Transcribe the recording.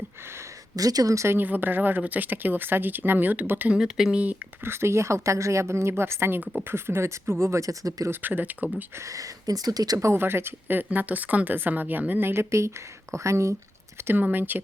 W życiu bym sobie nie wyobrażała, żeby coś takiego wsadzić na miód, bo ten miód by mi po prostu jechał tak, że ja bym nie była w stanie go po prostu nawet spróbować, a co dopiero sprzedać komuś. Więc tutaj trzeba uważać na to, skąd zamawiamy. Najlepiej, kochani, w tym momencie.